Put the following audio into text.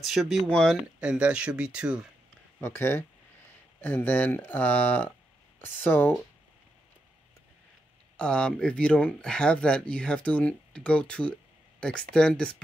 Should be 1 and that should be 2. Okay, and then if you don't have that, you have to go to extend display.